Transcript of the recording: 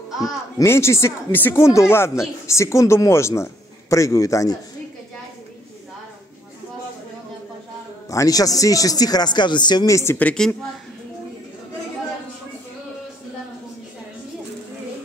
Меньше секунду, ладно. Секунду можно. Прыгают они. Они сейчас все еще стих расскажут, все вместе, прикинь.